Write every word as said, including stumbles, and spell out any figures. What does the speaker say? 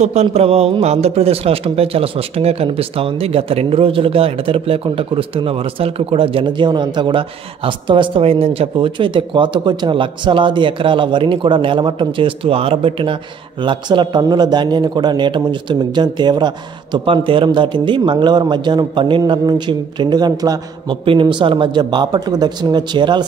తుఫాన్ ప్రభావం ఆంధ్రప్రదేశ్ రాష్ట్రంపై చాలా స్పష్టంగా కనిపిస్తూ ఉంది. గత రెండు రోజులుగా ఎడతెరిపి లేకుండా కురుస్తున్న వర్షాలకు కూడా జనజీవనం అంతా కూడా అస్తవ్యస్తమైందని చెప్పవచ్చు. అయితే కోతకొచ్చిన లక్షలాది ఎకరాల వరిని కూడా నేలమట్టం చేస్తూ ఆరబెట్టిన లక్షల టన్నుల ధాన్యాన్ని కూడా నీట ముంచుతూ మిగ్జాం తీవ్ర తుఫాన్ తీరం దాటింది. మంగళవారం మధ్యాహ్నం పన్నెండున్నర నుంచి రెండు గంటల ముప్పై నిమిషాల మధ్య బాపట్లకు దక్షిణంగా చీరాల.